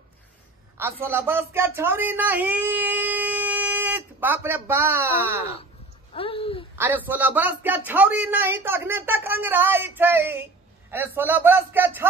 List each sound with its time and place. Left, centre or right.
1.0 s speech: centre
6.1 s a sound: left
6.8 s speech: centre